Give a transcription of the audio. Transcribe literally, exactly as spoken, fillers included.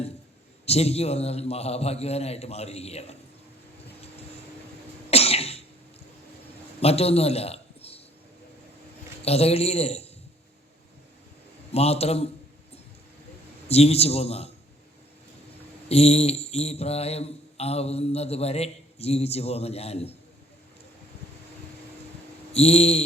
ശരിക്കും പറഞ്ഞാൽ മഹാഭാഗ്യവാനായിട്ട് മാറിയിരിക്കുകയാണ്. മറ്റൊന്നുമല്ല, കഥകളിയിൽ മാത്രം ജീവിച്ചു പോന്ന ഈ ഈ പ്രായം ആവുന്നത് വരെ ജീവിച്ചു പോന്ന ഞാൻ ഈ.